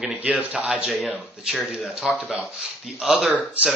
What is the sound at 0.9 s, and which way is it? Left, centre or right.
Speech, centre.